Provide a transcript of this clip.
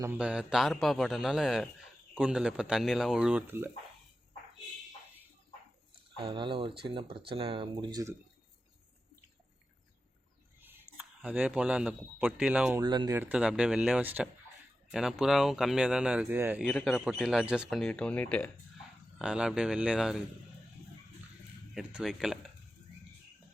நம்ம தார்ப்பா போட்டனால கூண்டில் இப்போ தண்ணியெல்லாம் ஒழுகுறதில்ல. அதனால் ஒரு சின்ன பிரச்சனை முடிஞ்சுது. அதே போல் அந்த பொட்டிலாம் உள்ளேருந்து எடுத்தது அப்படியே வெளிலே வச்சிட்டேன். ஏன்னா புறாவும் கம்மியாக தானே இருக்குது, இருக்கிற பொட்டியில் அட்ஜஸ்ட் பண்ணிக்கிட்டோன்னுட்டு அதெல்லாம் அப்படியே வெளிலே தான் இருக்குது, எடுத்து வைக்கலை.